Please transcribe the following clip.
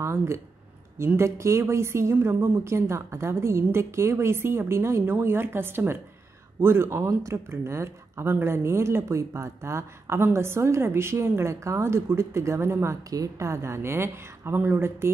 வாங்கு. இந்த கேஒய்சியும் ரொம்ப முக்கியம்தான். அதாவது இந்த கேஒய்சி அப்படின்னா no your customer. ஒரு ஆந்த்ரப்ரனர் அவங்கள நேரில் போய் பார்த்தா அவங்க சொல்கிற விஷயங்களை காது கொடுத்து கவனமாக கேட்டாதானே அவங்களோட.